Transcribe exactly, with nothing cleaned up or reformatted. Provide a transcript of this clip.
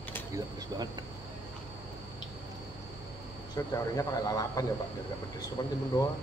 Gila, pedes banget. Saya teorinya pakai lalapan ya Pak, biar nggak pedes. Cuman timun doang.